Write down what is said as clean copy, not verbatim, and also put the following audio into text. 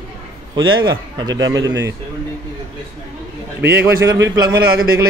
हो जाएगा। अच्छा, डैमेज नहीं है। 7 डे की रिप्लेसमेंट होगी। भैया एक बार अगर फिर प्लग में लगा के देख ले।